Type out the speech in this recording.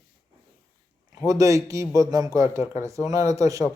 হুদয় কি বদনাম করার দরকার আছে? ওনারা তো সব।